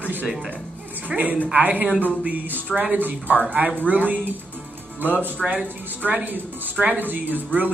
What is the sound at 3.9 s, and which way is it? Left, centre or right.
Speech, right.